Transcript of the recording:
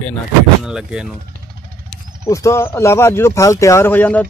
نہ کیڑا نہ لگے ایہنوں۔ اس توں علاوہ جدوں پھل تیار ہو جاندا۔